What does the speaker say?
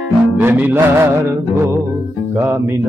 De mi largo caminar.